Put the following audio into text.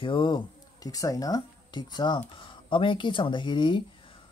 थियो, ठिक छ, होइन? ठिक छ। अब यहाँ के छ भन्दाखेरि।